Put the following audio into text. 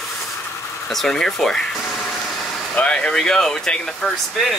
That's what I'm here for. All right, here we go. We're taking the first spin.